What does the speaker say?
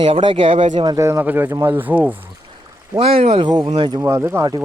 എവിടെ ക്യാബേജ് മറ്റേതെന്നൊക്കെ ചോദിച്ചാൽ മൽഫൂഫ് വയൻ മൽഫൂഫ് എന്ന് ചോദിക്കുമ്പോൾ അത് കാട്ടി.